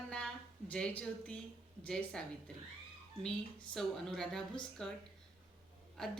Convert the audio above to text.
जय ज्योती, जय सावित्री. मी सौ अनुराधा भुसकट.